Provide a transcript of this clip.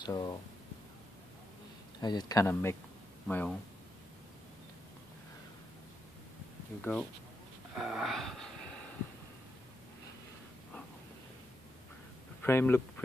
So I just kind of make my own. Here you go. The frame look.